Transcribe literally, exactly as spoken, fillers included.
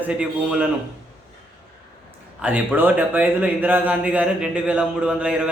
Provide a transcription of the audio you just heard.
భూములను అది ఎప్పుడో డెబ్బై ఐదులో ఇందిరాగాంధీ గారు రెండు వేల మూడు వందల ఇరవై.